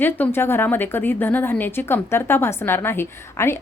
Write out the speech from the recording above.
तुमच्या घरामध्ये कधीही धनधान्याची कमतरता भासणार नाही आणि.